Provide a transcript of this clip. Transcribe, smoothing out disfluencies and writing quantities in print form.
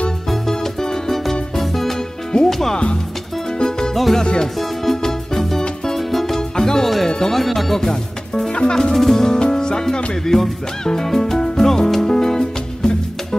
¡Puma! No, gracias. Acabo de tomarme una coca. Sácame de onda. No.